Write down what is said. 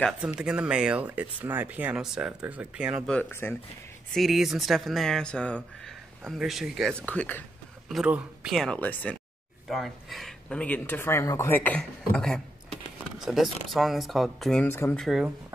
Got something in the mail. It's my piano stuff. There's like piano books and CDs and stuff in there. So I'm gonna show you guys a quick little piano lesson. Darn. Let me get into frame real quick. Okay. So this song is called Dreams Come True.